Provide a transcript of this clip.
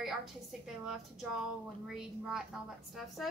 Artistic. They love to draw and read and write and all that stuff. So